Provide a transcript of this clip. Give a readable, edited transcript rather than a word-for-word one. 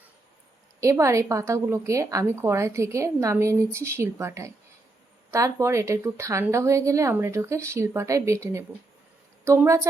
এবার এই পাতাগুলোকে আমি কড়াই থেকে নামিয়ে নিচ্ছি শিলপাটায়। তারপর এটা একটু ঠান্ডা হয়ে গেলে আমরা এটাকে শিলপাটায় বেটে নেব। তোমরা।